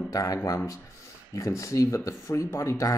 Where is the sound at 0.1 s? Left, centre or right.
Left.